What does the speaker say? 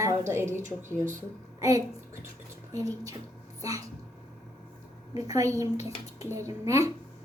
Arada eriği çok yiyorsun. Evet. Erik çok güzel. Bir koyayım kestiklerimi.